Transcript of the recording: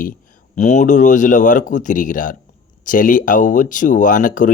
3 రోజుల వరకు తిరిగి రారు. చలి అవ్వచ్చు, వాన.